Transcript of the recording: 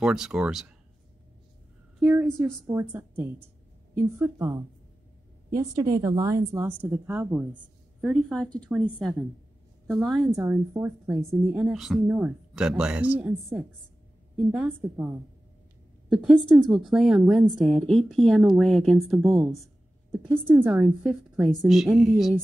Sports scores. Here is your sports update. In football, yesterday the Lions lost to the Cowboys, 35-27. The Lions are in fourth place in the NFC North at Dead last. 3-6. In basketball, the Pistons will play on Wednesday at 8 p.m. away against the Bulls. The Pistons are in fifth place in the NBA.